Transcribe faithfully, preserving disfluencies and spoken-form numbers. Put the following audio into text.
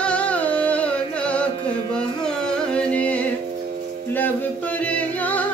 लाख बहाने लब पर।